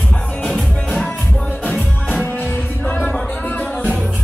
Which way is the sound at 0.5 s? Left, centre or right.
Left.